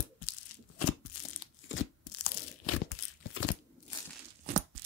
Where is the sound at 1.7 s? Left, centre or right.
Left.